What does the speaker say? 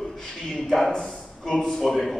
Stehen ganz kurz vor der